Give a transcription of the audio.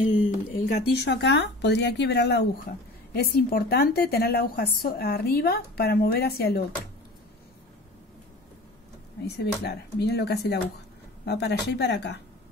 El gatillo acá podría quebrar la aguja. Es importante tener la aguja arriba para mover hacia el otro. Ahí se ve claro. Miren lo que hace la aguja. Va para allá y para acá.